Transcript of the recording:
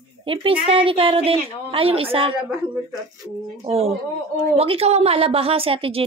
Yung pista ni Kuya Rodel. Ah, yung isa. Alalaban mo tat. Oh. Oo. Huwag ikaw ang malaba ha, si Ate Jill.